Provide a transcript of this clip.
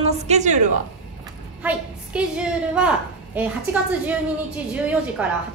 のスケジュールは？はい、スケジュールは、8月12日14時から。